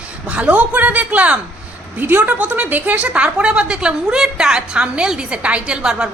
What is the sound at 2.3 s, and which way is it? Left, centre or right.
A woman's voice, centre.